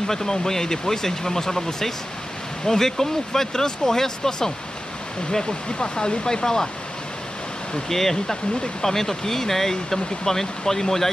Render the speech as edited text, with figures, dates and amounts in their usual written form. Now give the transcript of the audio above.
Gente vai tomar um banho aí depois, a gente vai mostrar pra vocês. Vamos ver como vai transcorrer a situação. A gente vai conseguir passar ali pra ir pra lá. Porque a gente tá com muito equipamento aqui, né? E estamos com equipamento que pode molhar.